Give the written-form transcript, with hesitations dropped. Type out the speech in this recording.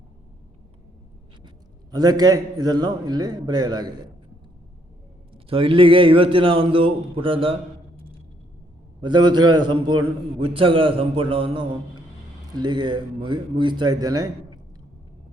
ಅದಕ್ಕೆ ಇದನ್ನು ಇಲ್ಲಿ ಬರೆಯಲಾಗಿದೆ. ಸೊ ಇಲ್ಲಿಗೆ ಇವತ್ತಿನ ಒಂದು ಪುಟದ ಪದಗುಚ್ಛಗಳ ಸಂಪೂರ್ಣ ಗುಚ್ಛಗಳ ಸಂಪೂರ್ಣವನ್ನು ಇಲ್ಲಿಗೆ ಮುಗಿಸ್ತಾ ಇದ್ದೇನೆ.